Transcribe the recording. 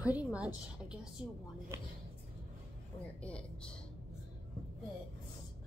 Pretty much, I guess you want it where it fits.